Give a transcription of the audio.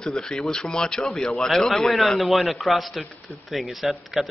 To the fee was from Wachovia. I went on the one across the thing. Is that got the